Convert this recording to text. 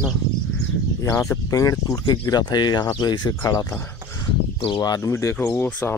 ना, यहाँ से पेड़ टूट के गिरा था, ये यहाँ पे ऐसे खड़ा था। तो आदमी देखो वो सामने।